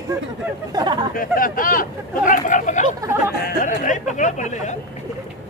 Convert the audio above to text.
पकड़ पकड़ पकड़, अरे नहीं पकड़ो पहले यार।